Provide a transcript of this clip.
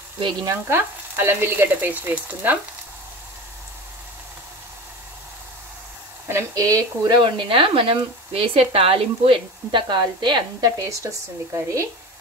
వేగినాక అల్లం వెల్లిగడ్డ పేస్ట్ వేసుకుందాం. మనం ఏ కూర వండినా మనం వేసే తాలింపు ఎంత కాలితే అంత టేస్ట్ వస్తుంది కర్రీ.